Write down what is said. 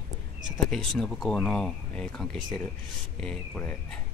佐竹義宣公の、関係している、これ。